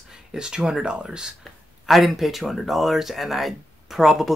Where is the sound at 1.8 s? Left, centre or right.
Centre.